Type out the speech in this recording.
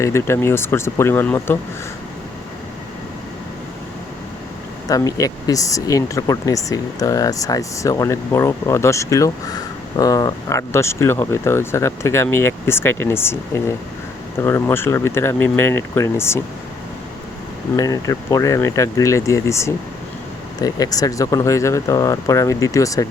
এই দুইটা আমি ইউজ করছি পরিমাণ মতো। তা আমি এক পিস ইন্টারকোট নিয়েছি, তো সাইজ অনেক বড়, 10 কিলো, 8-10 কিলো হবে। তো ওই জায়গার থেকে আমি এক পিস কাইটে নিছি। এই যে তারপরে মশলার ভিতরে আমি ম্যারিনেট করে নিছি। ম্যারিনেটের পরে আমি এটা গ্রিলে দিয়ে দিছি। তাই এক সাইড যখন হয়ে যাবে তারপরে আমি দ্বিতীয় সাইড।